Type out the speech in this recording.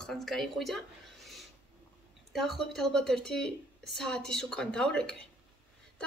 ხანს გაიღვიძა. დაახლოებით ალბათ ერთი საათის უკან დავრეკე. და.